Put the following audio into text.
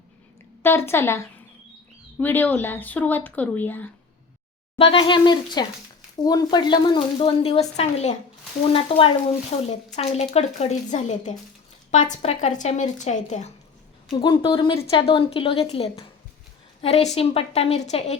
तर चला व्हिडिओला सुरुवात करूया. बघा, ह्या मिरच्या ऊन पडलं म्हणून 2 दिवस चांगल्या उन्हात वाळवून ठेवल्यात, चांगल्या कडकडीत झाल्या त्या. 5 प्रकारच्या मिरच्या आहेत त्या. गुंटूर मिरच्या 2 किलो घेतल्यात, रेशीम पट्टा मिरच्या 1.